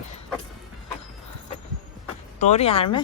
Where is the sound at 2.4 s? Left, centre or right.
Centre.